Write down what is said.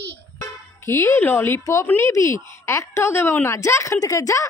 কি ললিপপ নিবি? একটাও দেবো না, যা এখান থেকে যা।